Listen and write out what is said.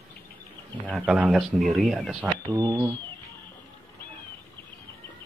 Ya, kalian lihat sendiri, ada satu.